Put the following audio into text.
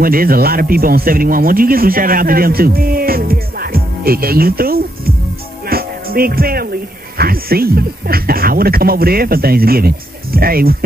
There's a lot of people on 71. Won't you get some shout out to them too? And everybody. You through? Big family. I see. I would have come over there for Thanksgiving. Hey.